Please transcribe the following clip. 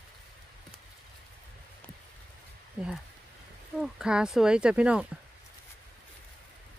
นี่ค่ะ โอ้ ขาสวยจ้ะพี่น้อง